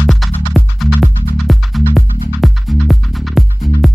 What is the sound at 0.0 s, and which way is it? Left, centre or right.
Music, centre.